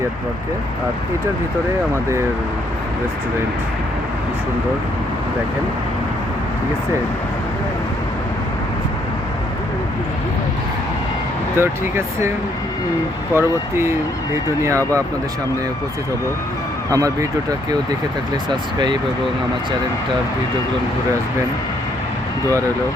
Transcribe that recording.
পার্কে। আর এটার ভিতরে আমাদের রেস্টুরেন্ট, কি সুন্দর দেখেন, ঠিক আছে। তো ঠিক আছে, পরবর্তী ভিডিও নিয়ে আবার আপনাদের সামনে উপস্থিত হব। আমার ভিডিওটা কেউ দেখে থাকলে সাবস্ক্রাইব এবং আমার চ্যানেলটার ভিডিওগুলো ঘুরে আসবেন। দোয়া রইল।